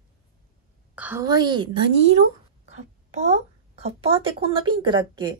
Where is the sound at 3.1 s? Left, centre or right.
Right.